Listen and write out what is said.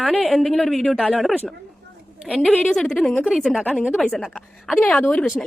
ഞാൻ എന്തെങ്കിലും ഒരു വീഡിയോ ഇട്ടാലാണ് പ്രശ്നം. എന്റെ വീഡിയോസ് എടുത്തിട്ട് നിങ്ങൾക്ക് റീച്ച് ഉണ്ടാക്കാം, നിങ്ങൾക്ക് പൈസ ഉണ്ടാക്കാം, അതിന് യാതൊരു പ്രശ്നമില്ല.